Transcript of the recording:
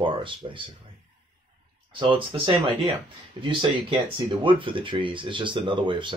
Forest, basically. So it's the same idea. If you say you can't see the wood for the trees, it's just another way of saying